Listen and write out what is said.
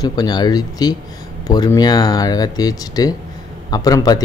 கொஞ்சம் அழுத்தி பொறுமையாக அழகாக தேய்ச்சிட்டு அப்புறம்.